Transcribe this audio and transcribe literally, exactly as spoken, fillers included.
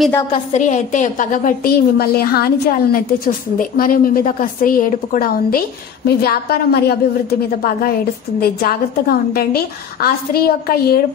మీద ఒక స్త్రీ అయితే పగబట్టి మిమ్మల్ని హాని చేయాలని అయితే చూస్తుంది. మరియు మీ మీద ఒక స్త్రీ ఏడుపు కూడా ఉంది. మీ వ్యాపారం మరియు అభివృద్ధి మీద బాగా ఏడుస్తుంది. జాగ్రత్తగా ఉండండి. ఆ స్త్రీ యొక్క ఏడుపు.